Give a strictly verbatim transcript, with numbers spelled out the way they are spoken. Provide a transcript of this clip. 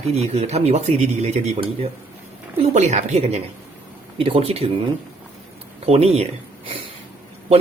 ที่ดีคือถ้ามีวัคซีนดีๆเลยจะดีกว่านี้เยอะ ไม่รู้บริหารประเทศกันยังไง มีแต่คนคิดถึง โทนี่อะ